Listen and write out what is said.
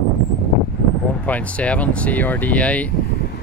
1.7 CRDI.